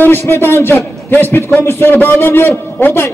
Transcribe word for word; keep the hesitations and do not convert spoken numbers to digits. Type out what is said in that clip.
Görüşmede ancak tespit komisyonu bağlanıyor. O da